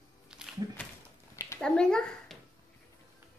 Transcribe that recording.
Dámela.